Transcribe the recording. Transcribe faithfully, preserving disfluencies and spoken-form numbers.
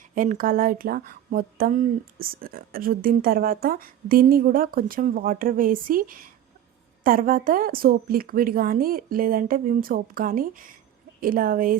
వెనకాల ఇట్లా మొత్తం రుద్దిన తర్వాత దీన్ని కూడా కొంచెం వాటర్ వేసి తర్వాత సోప్ లిక్విడ్ కానీ లేదంటే విమ్ సోప్ కానీ ఇలా వేసి.